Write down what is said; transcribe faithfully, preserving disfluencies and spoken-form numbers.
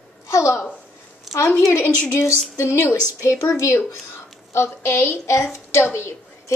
Hello, I'm here to introduce the newest pay-per-view of A F W.